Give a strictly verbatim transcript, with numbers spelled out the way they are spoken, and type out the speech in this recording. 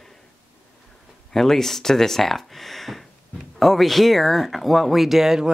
At least to this half. Over here, what we did was